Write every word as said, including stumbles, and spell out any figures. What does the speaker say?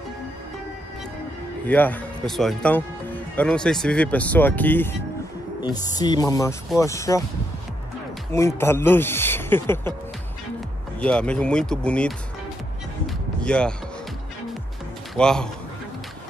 Yeah, pessoal, então eu não sei se vive pessoa aqui em cima, mas poxa, muita luz. Yeah, mesmo muito bonito. Yeah. Uau.